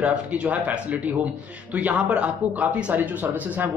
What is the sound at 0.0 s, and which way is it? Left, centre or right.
Speech, centre.